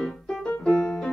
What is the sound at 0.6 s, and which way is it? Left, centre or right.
Music, centre.